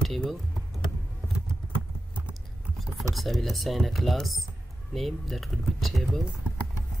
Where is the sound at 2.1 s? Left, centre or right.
Centre.